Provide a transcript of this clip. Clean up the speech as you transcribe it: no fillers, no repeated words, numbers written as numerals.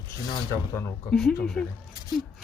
쥐나 안 잡아다 놓을까 걱정되네.